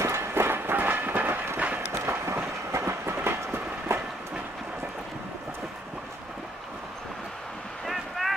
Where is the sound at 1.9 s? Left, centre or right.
Right.